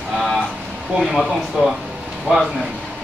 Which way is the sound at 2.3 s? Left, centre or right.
Right.